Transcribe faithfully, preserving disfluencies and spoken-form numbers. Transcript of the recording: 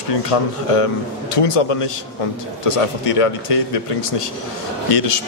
Spielen kann, ähm, tun es aber nicht und das ist einfach die Realität. Wir bringen es nicht jedes Spiel.